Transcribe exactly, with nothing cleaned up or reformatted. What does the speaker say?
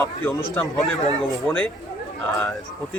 সমাপ্তি অনুষ্ঠান হবে বঙ্গভবনে। প্রতি।